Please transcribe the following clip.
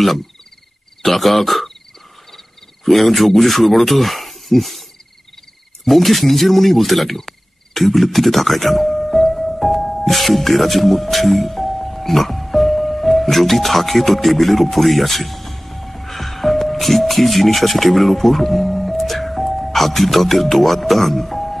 বললাম, তাকাক, তুমি এখন চোখ বুজে শুয়ে পড়ো তো। ব্যোমকেশ নিজের মনেই বলতে লাগলো, টেবিলের দিকে তাকায় কেন? নিশ্চয়ই দেরাজের মধ্যে। না, যদি থাকে তো টেবিলের ওপরেই আছে। কি কি জিনিস আছে টেবিলের ওপর? হাতির দাঁতের দোয়ার দান।